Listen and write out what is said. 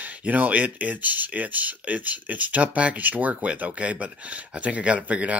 You know, it's a tough package to work with, okay? But I think I got it figured out.